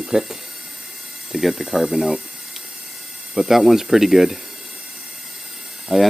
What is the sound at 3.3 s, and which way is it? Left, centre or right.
Speech, centre.